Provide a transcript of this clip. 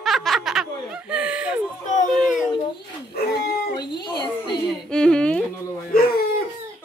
Oye, este. No lo vayan.